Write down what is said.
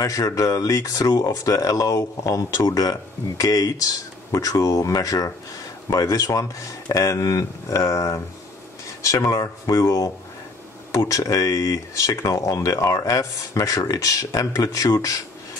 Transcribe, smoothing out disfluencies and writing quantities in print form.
Measure the leak through of the LO onto the gate, which we'll measure by this one, and similar, we will put a signal on the RF, measure its amplitude.